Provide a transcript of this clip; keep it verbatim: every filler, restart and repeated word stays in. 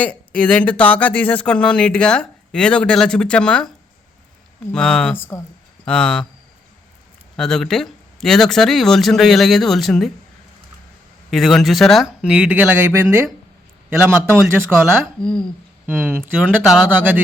ఇదేంటి తోక తీసేసుకుంటున్నాం నీట్గా. ఏదో ఒకటి ఇలా చూపించమ్మా. ఆ, తీసుకోవాలి. ఆ, అదొకటి ఏదో ఒకసారి ఒలిసిన రొయ్య ఎలాగేది ఒలిసింది. ఇదిగోండి చూసారా, నీట్గా ఇలాగ అయిపోయింది. ఇలా మొత్తం ఒలిచేసుకోవాలా? ఉమ్. ఉమ్, చూడండి తల తోక.